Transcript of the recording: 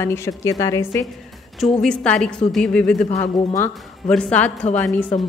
શક્યતા રહેશે. 24 તારીખ સુધી વિવિધ ભાગોમાં વરસાદ થવાની.